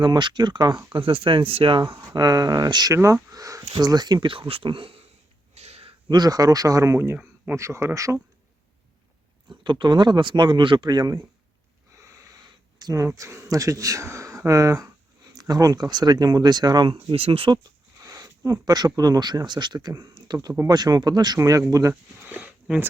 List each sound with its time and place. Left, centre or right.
0.0 s speech: right
0.9 s speech: right
2.1 s speech: right
2.9 s speech: right
6.1 s speech: right
9.6 s speech: right
11.9 s wheeze: right
12.4 s a sound: right
12.9 s speech: right
15.4 s speech: right
18.0 s speech: right
22.2 s a sound: centre